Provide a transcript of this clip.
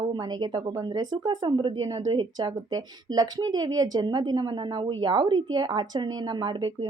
ಮನೆಗೆ ತಗೊಬಂದರೆ ಸುಖ ಸಮೃದ್ಧಿ ಅನ್ನೋದು ಹೆಚ್ಚಾಗುತ್ತೆ. ಲಕ್ಷ್ಮೀ ದೇವಿಯ ಜನ್ಮದಿನವನ್ನು ನಾವು ಯಾವ ರೀತಿಯ ಆಚರಣೆಯನ್ನು ಮಾಡಬೇಕು.